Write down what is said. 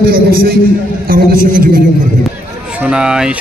অবশ্যই আমাদের সঙ্গে যোগাযোগ করবেন। সোনাই।